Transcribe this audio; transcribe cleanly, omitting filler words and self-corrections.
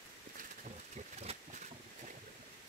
(no speech)